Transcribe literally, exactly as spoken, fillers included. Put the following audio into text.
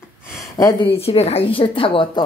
애들이 집에 가기 싫다고 또.